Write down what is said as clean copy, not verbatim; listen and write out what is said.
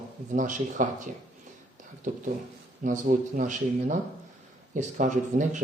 В нашій хаті. Так, тобто назвуть наші імена і скажуть, в них.